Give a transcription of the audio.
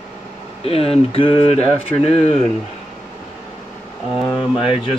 And good afternoon. I just